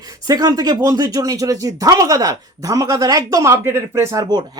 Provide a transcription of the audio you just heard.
সেখান থেকে বন্ধুর জন্য নিয়ে চলেছি ধামাকাদার ধামাকাদার একদম updated pressure board.